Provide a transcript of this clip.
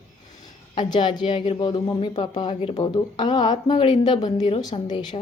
ಅಜ್ಜ ಅಜ್ಜಿ ಆಗಿರ್ಬೋದು, ಮಮ್ಮಿ ಪಾಪ ಆಗಿರ್ಬೋದು, ಆ ಆತ್ಮಗಳಿಂದ ಬಂದಿರೋ ಸಂದೇಶ.